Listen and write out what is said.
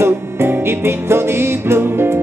Dipinto di blu.